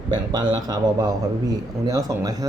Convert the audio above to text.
แบ่งปันราคาเบาๆครับพี่ๆองค์นี้เอา